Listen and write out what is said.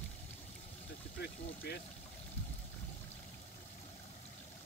Sad će preći u ovu pijesak.